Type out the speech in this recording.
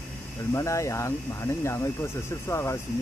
얼마나 많은 양의 버섯을 수확할 수 있는.